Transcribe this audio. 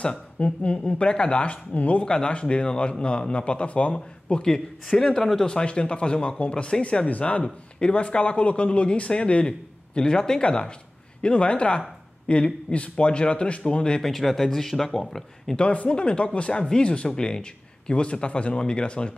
Um pré-cadastro, um novo cadastro dele na plataforma, porque se ele entrar no teu site e tentar fazer uma compra sem ser avisado, ele vai ficar lá colocando o login e senha dele, que ele já tem cadastro, e não vai entrar. E isso pode gerar transtorno, de repente ele até desistir da compra. Então é fundamental que você avise o seu cliente que você está fazendo uma migração de